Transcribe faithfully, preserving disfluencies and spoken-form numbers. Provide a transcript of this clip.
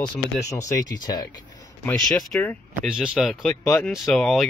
Some additional safety tech. My shifter is just a click button, so all I